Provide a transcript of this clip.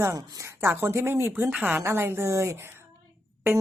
อง จากคนที่ไม่มีพื้นฐานอะไรเลย เป็น